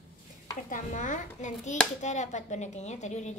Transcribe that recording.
Pertama, nanti kita dapat bonekanya tadi udah.